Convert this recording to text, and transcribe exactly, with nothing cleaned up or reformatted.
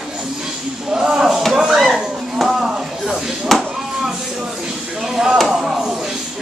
Oh.